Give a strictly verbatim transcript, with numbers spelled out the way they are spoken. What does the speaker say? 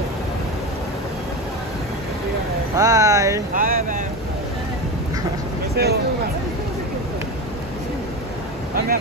Hi. Hi ma'am, कैसे हो?